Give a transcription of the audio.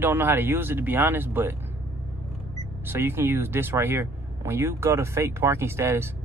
Don't know how to use it, to be honest, but so you can use this right here. When you go to fake parking status,